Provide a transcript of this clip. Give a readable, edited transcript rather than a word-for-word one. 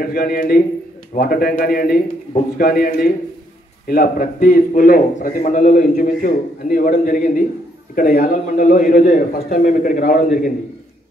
కానివ్వండి, water tank కానివ్వండి, books కానివ్వండి, ఇలా ప్రతి స్కూల్లో ప్రతి మండలంలో ఇంచుమించు అన్ని ఇవ్వడం జరిగింది. ఇక్కడ యాలాల మండలంలో ఈరోజే ఫస్ట్ టైం మేము ఇక్కడికి రావడం జరిగింది.